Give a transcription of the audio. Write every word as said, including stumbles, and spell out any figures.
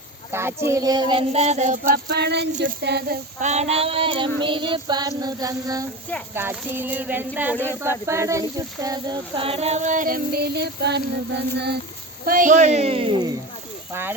കാച്ചില് വെന്തത് പപ്പടം ചുട്ടത് പാടവരമ്പില് പാർന്നു തന്ന്. കാച്ചില് വെന്തത് പപ്പടം ചുട്ടത് പാടവരമ്പില് പാർന്നു തന്ന്. ഹൊയ്.